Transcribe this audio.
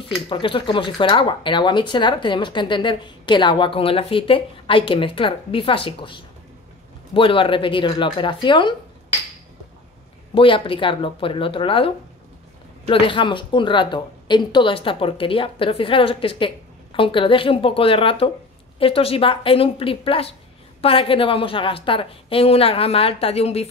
Porque esto es como si fuera agua. El agua micelar, tenemos que entender que el agua con el aceite hay que mezclar bifásicos. Vuelvo a repetiros la operación. Voy a aplicarlo por el otro lado. Lo dejamos un rato en toda esta porquería, pero fijaros que es que, aunque lo deje un poco de rato, esto sí va en un plis plas para que no vamos a gastar en una gama alta de un bifásico.